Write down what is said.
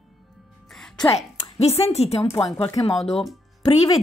Cioè, vi sentite un po' in qualche modo prive.